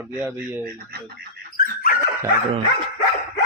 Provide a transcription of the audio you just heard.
दिया भैया। क्या करो?